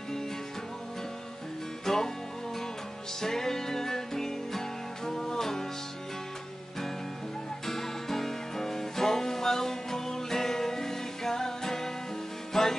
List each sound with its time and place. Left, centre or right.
1.9 s music: centre
3.2 s music: centre
7.6 s music: centre